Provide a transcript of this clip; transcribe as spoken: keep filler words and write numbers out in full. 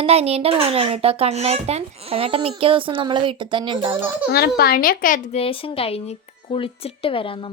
എന്റെ അനിയന്റെ മോനാണ് കേട്ടോ കണ്ണേട്ടൻ. കണ്ണേട്ടൻ മിക്ക ദിവസവും നമ്മളെ വീട്ടിൽ തന്നെ ഉണ്ടാവുക. അങ്ങനെ പണിയൊക്കെ ഏകദേശം കഴിഞ്ഞ് കുളിച്ചിട്ട് വരാം.